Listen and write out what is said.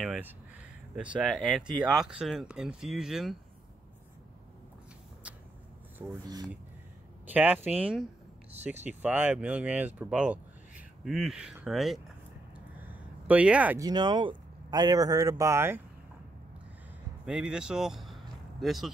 Anyways, this antioxidant infusion, 40 caffeine, 65 milligrams per bottle. Eesh, right? But yeah, you know, I never heard of Bai. Maybe this will.